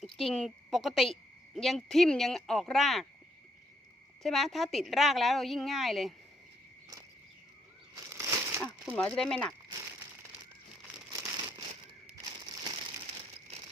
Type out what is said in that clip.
กิ่งปกติยังทิ่มยังออกราก ใช่ไหมถ้าติดรากแล้วเรายิ่งง่ายเลย อ่ะคุณหมอจะได้ไม่หนัก